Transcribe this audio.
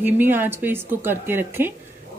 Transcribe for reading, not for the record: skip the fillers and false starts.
धीमी आंच पे इसको करके रखें।